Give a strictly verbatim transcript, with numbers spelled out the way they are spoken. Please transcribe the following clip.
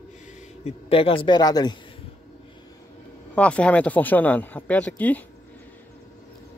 E pega as beiradas ali. Olha a ferramenta funcionando. Aperta aqui.